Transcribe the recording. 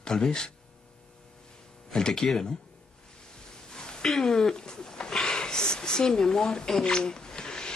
Tal vez. Él te quiere, ¿no? Sí, mi amor.